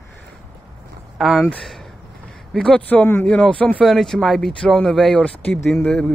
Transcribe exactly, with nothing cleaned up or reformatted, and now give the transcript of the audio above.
And we got some, you know, some furniture might be thrown away or skipped in the.